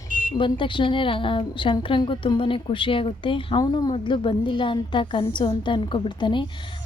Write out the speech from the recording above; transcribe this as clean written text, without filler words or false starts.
ಬಂದ ತಕ್ಷಣವೇ ಶಂಕರಂಗೂ ತುಂಬಾ ಖುಷಿಯಾಗುತ್ತೆ. ಅವನು ಮೊದಲು ಬಂದಿಲ್ಲ ಅಂತ ಕನಸು ಅಂತ ಅಂದ್ಕೊಬಿಡ್ತಾನೆ.